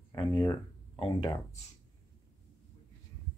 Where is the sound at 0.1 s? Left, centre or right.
Centre.